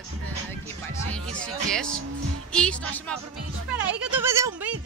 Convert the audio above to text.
Aqui em baixo, em Rishikesh. E estão a chamar por mim. Espera aí que eu estou a fazer um vídeo.